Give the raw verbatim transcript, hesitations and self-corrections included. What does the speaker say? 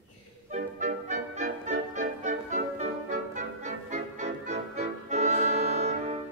(no speech)